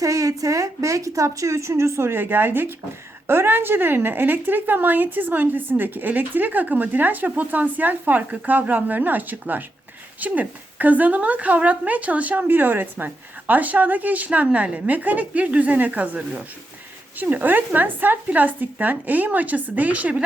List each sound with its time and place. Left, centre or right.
0.0 s a woman's voice: right